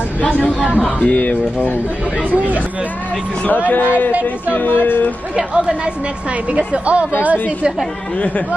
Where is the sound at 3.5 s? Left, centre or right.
Left.